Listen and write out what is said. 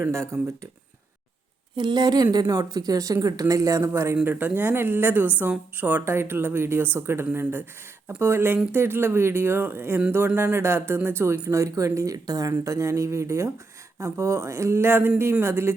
ഉണ്ടാക്കാൻ പറ്റും. എല്ലാവരും എന്റെ നോട്ടിഫിക്കേഷൻ കിട്ടണില്ല എന്ന് പറയുന്നുണ്ട് കേട്ടോ. ഞാൻ എല്ലാ ദിവസവും ഷോർട്ടായിട്ടുള്ള വീഡിയോസൊക്കെ ഇടുന്നുണ്ട്. അപ്പോൾ ലെങ്ത് ആയിട്ടുള്ള വീഡിയോ എന്തുകൊണ്ടാണ് ഇടാത്തതെന്ന് ചോദിക്കുന്നവർക്ക് വേണ്ടി ഇട്ടതാണ് കേട്ടോ ഞാൻ ഈ വീഡിയോ. അപ്പോൾ എല്ലാതിന്റെയും അതിൽ.